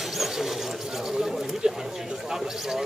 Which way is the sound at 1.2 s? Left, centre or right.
Centre.